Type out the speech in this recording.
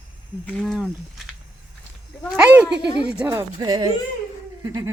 അങ്ങനെ ഉണ്ട്. റബ്ബേ.